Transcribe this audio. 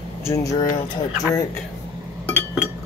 Ginger ale type drink.